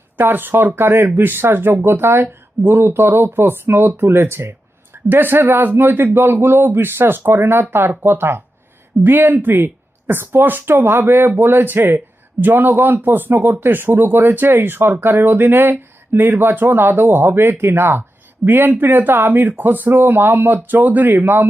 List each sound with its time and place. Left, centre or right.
0.2 s speech: right
5.0 s speech: right